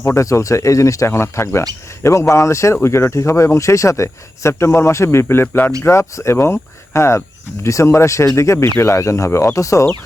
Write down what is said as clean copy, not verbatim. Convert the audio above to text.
দাপটে চলছে, এই জিনিসটা এখন আর থাকবে না এবং বাংলাদেশের উইকেটও ঠিক হবে। এবং সেই সাথে সেপ্টেম্বর মাসে বিপিএলের প্লেয়ার ড্রাফটস এবং হ্যাঁ ডিসেম্বরের শেষ দিকে বিপিএল আয়োজন হবে। অথচ